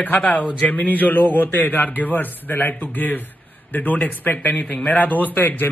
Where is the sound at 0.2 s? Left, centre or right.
Left.